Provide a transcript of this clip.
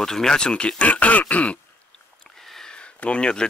Вот вмятинки. Но мне для